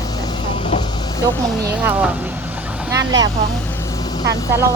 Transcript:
จกมองนี้ค่ะออกนี่ งานแรกของ ท่านสาร